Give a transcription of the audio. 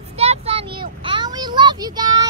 Steps on you, and we love you guys.